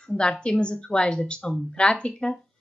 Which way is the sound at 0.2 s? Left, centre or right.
Centre.